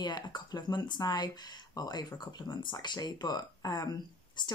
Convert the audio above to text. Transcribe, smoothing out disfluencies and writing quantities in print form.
A couple of months now, well, over a couple of months actually, but still.